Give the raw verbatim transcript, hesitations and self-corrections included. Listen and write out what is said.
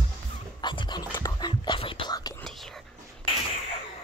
I think I need to put in every plug into here.